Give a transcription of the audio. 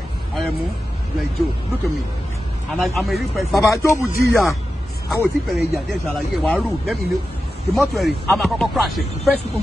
Àrẹ̀mú, you are a joke. Look at me. And I'm a real person. Bàbá Jóòbù jìyà. Àwọn ò tí bẹ̀rẹ̀ ìyà díẹ̀, ṣàlàyé ẹ̀ wá rù. Let me know. The mọ́tò ẹ̀rì, a máa kọ́kọ́ crash ẹ̀. The first.